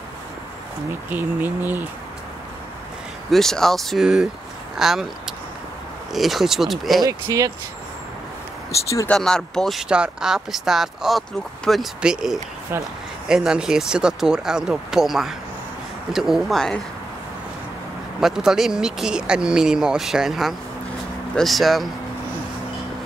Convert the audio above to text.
Mickey, Minnie. Dus als u iets wilt Een collectie hebt. Stuur dan naar bolstar@outlook.be. Voilà. En dan geeft ze dat door aan de oma. De oma, hè. Maar het moet alleen Mickey en Minnie Mouse zijn, hè. Dus.